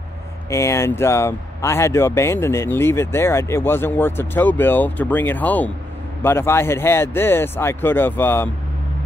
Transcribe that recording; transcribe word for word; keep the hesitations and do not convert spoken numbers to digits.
And um, I had to abandon it and leave it there. It wasn't worth the tow bill to bring it home. But if I had had this, I could have um,